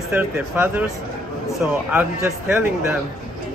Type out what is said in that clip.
Their fathers. So I'm just telling them.